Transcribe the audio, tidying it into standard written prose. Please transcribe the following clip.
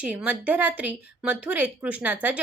मध्यरात्री मथुरेत कृष्णाचा.